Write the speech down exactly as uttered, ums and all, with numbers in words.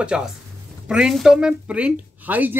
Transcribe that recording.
पचास। प्रिंटों में print high.